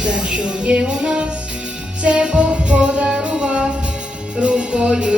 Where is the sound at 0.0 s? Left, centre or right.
Right.